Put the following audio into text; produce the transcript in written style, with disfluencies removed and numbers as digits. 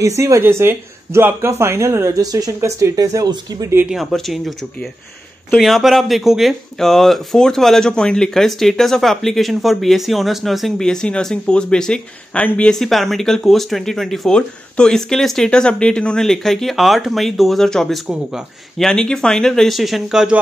इसी वजह से जो आपका फाइनल रजिस्ट्रेशन का स्टेटस है उसकी भी डेट यहाँ पर चेंज हो चुकी है। तो यहाँ पर आप देखोगे फोर्थ वाला जो पॉइंट लिखा है, status of application for BSc honours nursing, BSc nursing post basic and BSc paramedical course 2024। तो इसके लिए स्टेटस अपडेट इन्होंने लिखा है कि 8 मई 2024 को होगा, यानी कि फाइनल रजिस्ट्रेशन का जो